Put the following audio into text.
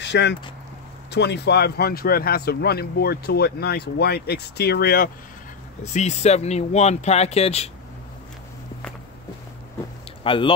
2500 has a running board to it, nice white exterior, Z71 package. I love